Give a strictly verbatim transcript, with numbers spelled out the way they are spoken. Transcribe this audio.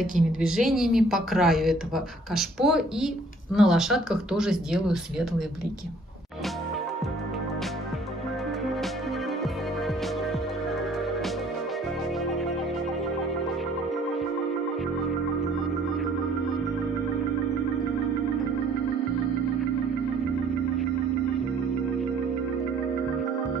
Такими движениями по краю этого кашпо и на лошадках тоже сделаю светлые блики.